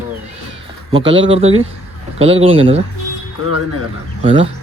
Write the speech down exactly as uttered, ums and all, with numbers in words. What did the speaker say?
मग कलर करतो की कलर करून घेणार? कलर आधी नाही करणार. होय ना.